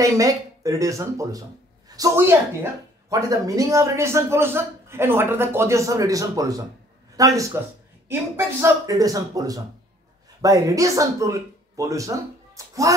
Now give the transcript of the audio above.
Make radiation pollution. So we are clear what is the meaning of radiation pollution and what are the causes of radiation pollution. Now discuss impacts of radiation pollution. By radiation pollution, what